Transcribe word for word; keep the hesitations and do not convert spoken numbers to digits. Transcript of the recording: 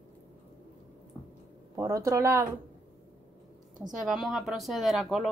Por otro lado, entonces vamos a proceder a colocar.